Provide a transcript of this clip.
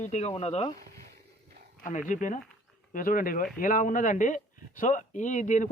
నీట్గా ఉన్నదో అన్న చూపాను. ఇక చూడండి, ఇగో ఇలా ఉన్నదండి. సో ఈ దీనికి.